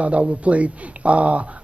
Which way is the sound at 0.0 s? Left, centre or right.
Right.